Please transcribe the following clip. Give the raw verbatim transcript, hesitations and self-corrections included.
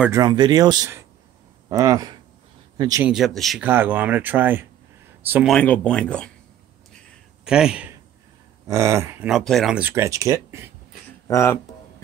More drum videos. Uh, I'm gonna change up the Chicago. I'm gonna try some Oingo Boingo. Okay, uh, and I'll play it on the scratch kit. Uh,